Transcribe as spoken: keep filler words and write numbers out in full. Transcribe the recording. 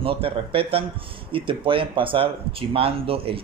No te respetan y te pueden pasar chimando el